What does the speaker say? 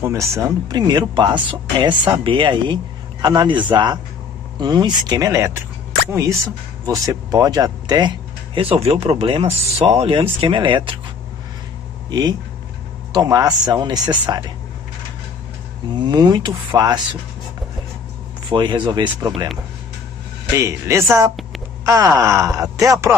Começando, o primeiro passo é saber aí analisar um esquema elétrico. Com isso, você pode até resolver o problema só olhando o esquema elétrico e tomar a ação necessária. Muito fácil foi resolver esse problema. Beleza? Até a próxima!